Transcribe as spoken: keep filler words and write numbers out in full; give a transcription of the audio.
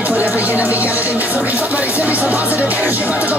Put every enemy out of their misery. Somebody send me some positive energy. About to go.